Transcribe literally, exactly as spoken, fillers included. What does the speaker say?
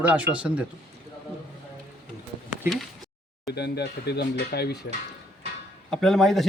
आश्वासन देतो. ठीक आहे. निवेदन द्यासाठी जमले, काय विषय? आपल्याला माहीत असेल.